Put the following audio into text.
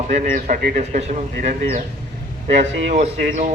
آؤندے نیں، ساڈی ڈسکشن ہوندی رہندی ہے تے اسیں اس چیز نوں۔